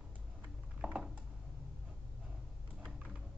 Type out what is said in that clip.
(no speech)